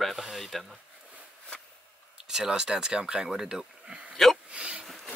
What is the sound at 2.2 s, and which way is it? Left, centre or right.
Speech, centre.